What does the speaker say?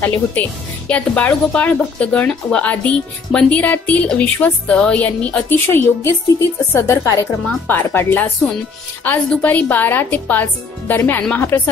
आले होते. यात बाळगोपाळ भक्तगण व आदी मंदिरातील विश्वस्त यांनी अतिशय योग्य स्थितीत सदर कार्यक्रम पार पाडला असून आज दुपारी 12 ते 5 दरम्यान महाप्रसाद.